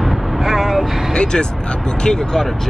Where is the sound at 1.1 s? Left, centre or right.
Left.